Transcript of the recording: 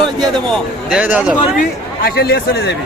দিয়ে দেবো। দিয়ে দেওয়া যাবে। করবি, আসে লিয়ে চলে যাবি।